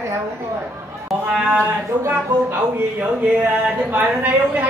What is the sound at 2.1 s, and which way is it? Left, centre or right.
Speech, right.